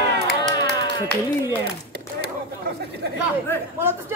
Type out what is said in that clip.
Satu lia.